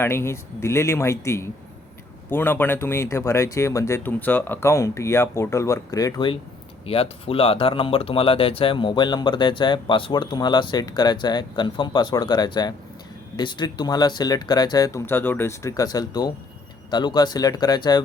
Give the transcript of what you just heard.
आणि ही दिलेली माहिती पूर्णपणे तुम्ही इथे भरायची आहे, म्हणजे तुमचं अकाउंट या पोर्टलवर क्रिएट होईल. यात फुल आधार नंबर तुम्हाला द्यायचा आहे, मोबाईल नंबर द्यायचा आहे, पासवर्ड तुम्हाला सेट करायचा आहे, कन्फर्म पासवर्ड करायचा आहे, डिस्ट्रिक्ट तुम्हाला सिलेक्ट करायचा आहे, तुमचा जो डिस्ट्रिक्ट असेल तो, तालुका सिलेक्ट करायचा आहे.